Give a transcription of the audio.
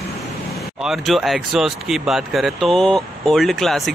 और जो एग्जॉस्ट की बात करें तो ओल्ड क्लासिक।